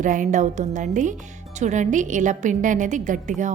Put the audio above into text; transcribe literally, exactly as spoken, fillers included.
Grind అవుతుందండి. చూడండి, ఇలా పిండి అనేది గట్టిగా.